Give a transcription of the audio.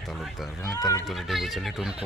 তালুকদার, রনি তালুকদারের ডেবু লিটন।